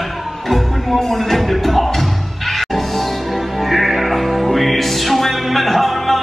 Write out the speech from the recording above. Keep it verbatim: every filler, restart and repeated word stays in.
Wouldn't want one of them to pop. Yeah, we swim in harmony.